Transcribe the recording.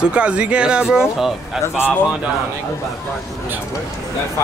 So, Cuz, you getting that, bro? That's 500 on nigga. That's